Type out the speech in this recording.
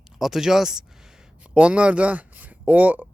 Atacağız. Onlar da o.